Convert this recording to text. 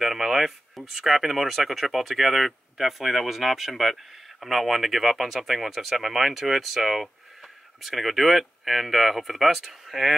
Done in my life. Scrapping the motorcycle trip altogether, definitely that was an option, but I'm not one to give up on something once I've set my mind to it, so I'm just gonna go do it and hope for the best.